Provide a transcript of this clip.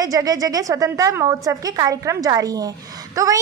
जगह जगह स्वतंत्रता महोत्सव के कार्यक्रम जारी हैं। तो वहीं।